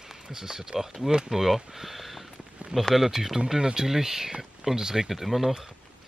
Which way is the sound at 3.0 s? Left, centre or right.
Centre.